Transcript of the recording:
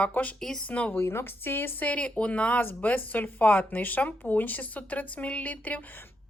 Також із новинок з цієї серії у нас безсульфатний шампунь 630 мл.